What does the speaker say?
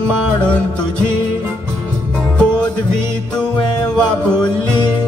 माडून तुजी पदवी तुवें वापरली.